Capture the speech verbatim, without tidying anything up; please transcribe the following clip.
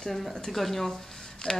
W tym tygodniu.